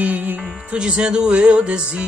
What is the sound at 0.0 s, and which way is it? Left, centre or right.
Music, right.